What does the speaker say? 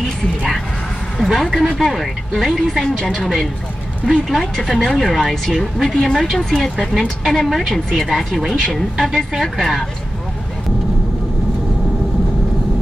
있습니다. Welcome aboard, ladies and gentlemen. We'd like to familiarize you with the emergency equipment and emergency evacuation of this aircraft.